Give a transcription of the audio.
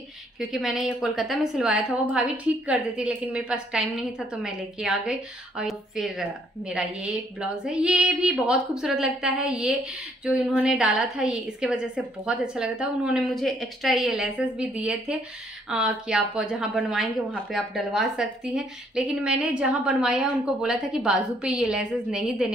क्योंकि मैंने ये कोलकाता में सिलवाया था, वो भाभी ठीक कर देती, लेकिन मेरे पास टाइम नहीं था तो मैं लेके आ गई। और फिर मेरा ये एक ब्लाउज़ है, ये भी बहुत खूबसूरत लगता है। ये जो इन्होंने डाला था ये इसके वजह से बहुत अच्छा लगता था। उन्होंने मुझे एक्स्ट्रा ये लेसेस भी दिए थे कि आप जहाँ बनवाएंगे वहाँ पे आप डलवा सकती हैं, लेकिन मैंने जहाँ बनवाया उनको बोला था कि बाजू पे ये लेसेस नहीं देने।